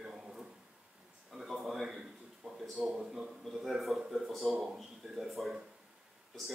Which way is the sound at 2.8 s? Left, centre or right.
Centre.